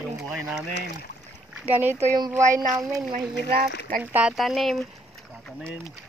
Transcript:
Yung buhay namin. Ganito yung buhay namin, mahirap. Nagtatanim. Tatanim.